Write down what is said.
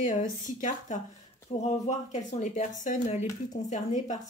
Six cartes pour voir quelles sont les personnes les plus concernées par